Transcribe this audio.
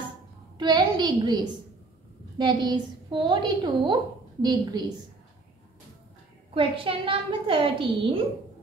12 degrees, that is 42 degrees. Question number 13.